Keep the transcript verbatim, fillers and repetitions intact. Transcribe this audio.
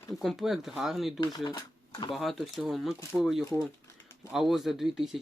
Ну, комплект гарний дуже, багато всього. Ми купили його в Алло за дві тисячі.